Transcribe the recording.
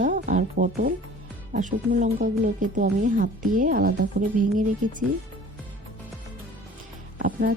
আর পটল। আর শুকনো লঙ্কাগুলোকে তো আমি হাত দিয়ে আলাদা করে ভেঙে রেখেছি। আপনারা